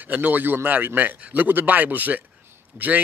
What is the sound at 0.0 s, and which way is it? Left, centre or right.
A man's voice, right.